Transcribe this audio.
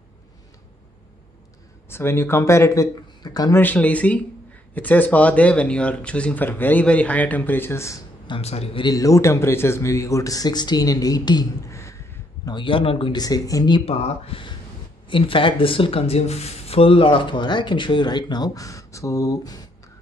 So when you compare it with the conventional AC, it saves power there. When you are choosing for very, very higher temperatures, I'm sorry, very low temperatures, maybe you go to 16 and 18. Now you are not going to save any power. In fact, this will consume full lot of power. I can show you right now. So